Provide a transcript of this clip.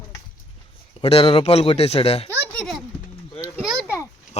వాడు 20 రూపాయలు కొట్టేశాడా?